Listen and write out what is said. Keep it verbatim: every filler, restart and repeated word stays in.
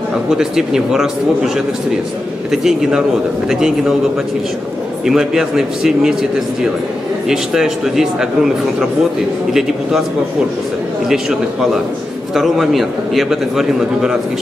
А в какой-то степени воровство бюджетных средств. Это деньги народа, это деньги налогоплательщиков. И мы обязаны все вместе это сделать. Я считаю, что здесь огромный фронт работы и для депутатского корпуса, и для счетных палат. Второй момент, я об этом говорил на губернаторских.